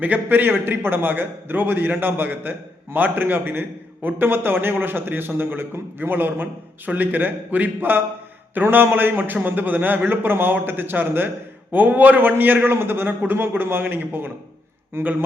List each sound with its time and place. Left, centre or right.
0.0 s a man's voice: right